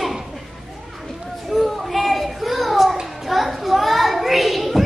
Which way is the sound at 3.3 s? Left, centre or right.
Centre.